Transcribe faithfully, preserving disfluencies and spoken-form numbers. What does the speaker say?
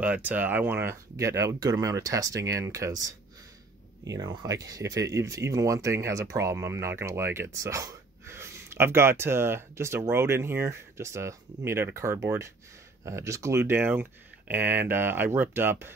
But uh, I wanna get a good amount of testing in 'cause, you know, like if it, if even one thing has a problem, I'm not gonna like it. So I've got uh, just a road in here, just uh, made out of cardboard, uh, just glued down, and uh, I ripped up